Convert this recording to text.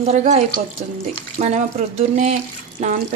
తొందరగా అయిపోతుంది. మనం ప్రొద్దున్నే.